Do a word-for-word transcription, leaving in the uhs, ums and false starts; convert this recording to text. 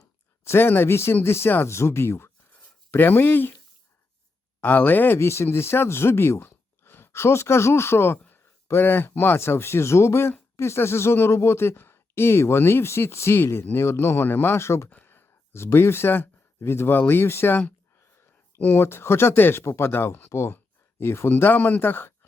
Це на вісімдесят зубів. Прямий, але вісімдесят зубів. Що скажу, що перемацав всі зуби після сезону роботи, і вони всі цілі. Ні одного нема, щоб збився, відвалився. От. Хоча теж попадав по і фундаментах.